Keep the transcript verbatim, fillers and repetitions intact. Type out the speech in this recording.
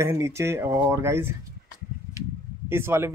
हैं नीचे। और गाइज इस वाले।